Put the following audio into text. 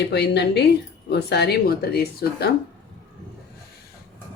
అయిపోయిందండి. ఒకసారి మూత తీసి చూద్దాం.